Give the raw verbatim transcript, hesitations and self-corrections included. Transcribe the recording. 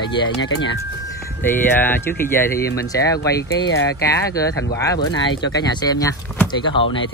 Về nha cả nhà. Thì trước khi về thì mình sẽ quay cái cá thành quả bữa nay cho cả nhà xem nha. Thì cái hồ này.